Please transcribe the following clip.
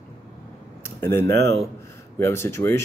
And then now we have a situation.